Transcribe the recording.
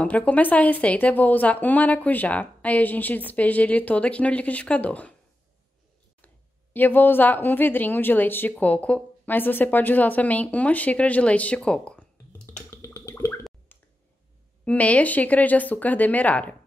Para começar a receita, eu vou usar um maracujá, aí a gente despeja ele todo aqui no liquidificador. E eu vou usar um vidrinho de leite de coco, mas você pode usar também uma xícara de leite de coco. Meia xícara de açúcar demerara.